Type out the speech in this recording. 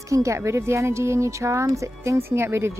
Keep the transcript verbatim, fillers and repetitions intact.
Can get rid of the energy in your charms. Things can get rid of